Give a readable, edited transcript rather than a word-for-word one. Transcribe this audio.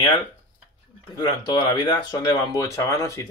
Te duran toda la vida, son de bambú de chavanos y